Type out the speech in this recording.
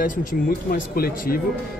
Parece um time muito mais coletivo.